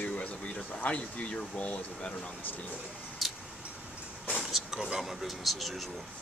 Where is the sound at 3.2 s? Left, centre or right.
Centre.